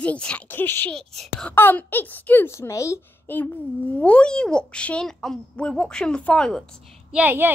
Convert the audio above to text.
Take a shit. Excuse me. What are you watching? We're watching the fireworks. Yeah.